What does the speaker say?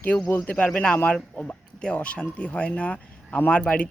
কেউ বলতে পারবে না আমার বাড়িতে অশান্তি হয় না, আমার বাড়িতে।